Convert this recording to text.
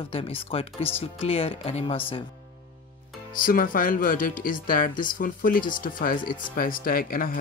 Of them is quite crystal clear and immersive. So my final verdict is that this phone fully justifies its price tag and I